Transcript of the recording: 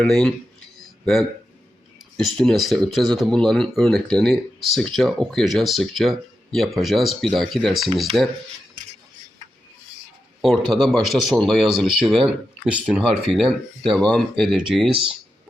Ezberleyin ve üstün esre ötre, zaten bunların örneklerini sıkça okuyacağız, sıkça yapacağız. Bir dahaki dersimizde ortada, başta, sonda yazılışı ve üstün harfiyle devam edeceğiz.